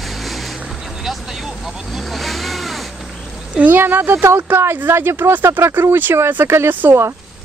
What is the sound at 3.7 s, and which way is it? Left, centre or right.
Speech, right.